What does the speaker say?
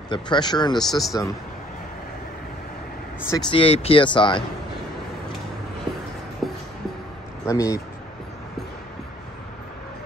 The pressure in the system, 68 PSI. Let me